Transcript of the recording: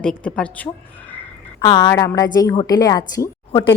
দেখতে পাচ্ছ। আর আমরা যেই হোটেলে আছি, হোটেল।